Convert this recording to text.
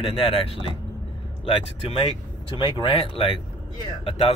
Than that actually. Like to make rent like $1,000.